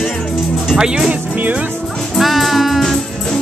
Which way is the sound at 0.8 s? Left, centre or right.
Centre.